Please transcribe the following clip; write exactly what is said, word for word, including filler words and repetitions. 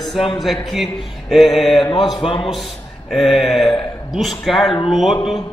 É que é, nós vamos é, buscar lodo.